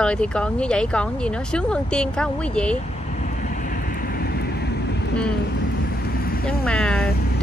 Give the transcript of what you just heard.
Rồi thì còn như vậy còn gì nữa, sướng hơn tiên phải không quý vị? Ừ. Nhưng mà.